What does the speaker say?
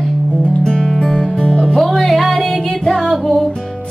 ぼんやりギターを。